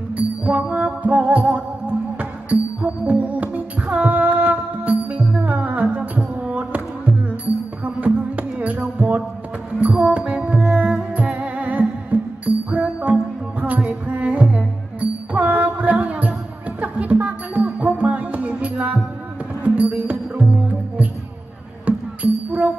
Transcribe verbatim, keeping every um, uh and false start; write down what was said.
ความโกรธ พ่อปู่มิทางไม่น่าจะทน ทำให้เราหมดข้อแม้ พระต้องพ่ายแพ้ ความรัก ต้องคิดมากนะลูก เพราะไม่มีหลัก เรียนรู้ เรา